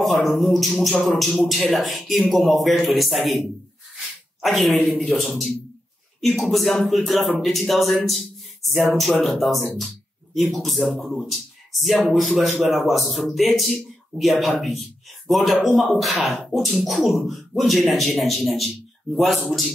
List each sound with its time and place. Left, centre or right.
0.0 s speech: centre